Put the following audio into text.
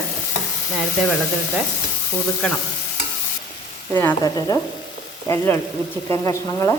നേരത്തെ വെള്ളത്തിലിട്ട് കുതിക്കണം. ഇതിനകത്തോട്ടൊരു എല്ലാം ചിക്കൻ കഷ്ണങ്ങൾ.